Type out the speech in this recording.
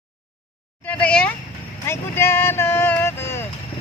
Kuda deh ya, naik kuda lo tuh.